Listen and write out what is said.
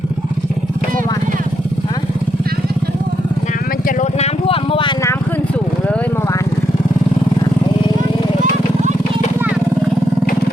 เมื่อวาน ฮะ น้ำมันจะลดน้ำท่วมเมื่อวานน้ำขึ้นสูงเลยเมื่อวานน่ะ เอ๊ะ